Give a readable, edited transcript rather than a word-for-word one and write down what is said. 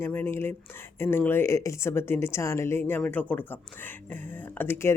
ഞാൻ വേണമെങ്കിൽ നിങ്ങൾ എലിസബത്തിന്റെ ചാനൽ ഞാൻ വീട്ടിൽ കൊടുക്കാം. അത് കയറി.